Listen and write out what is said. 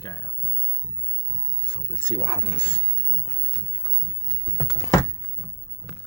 Scale. So we'll see what happens.